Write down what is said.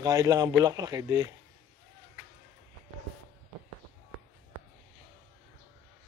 Kain lang ang bulaklak eh di.